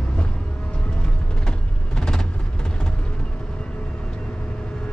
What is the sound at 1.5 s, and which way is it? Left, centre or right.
Music, centre.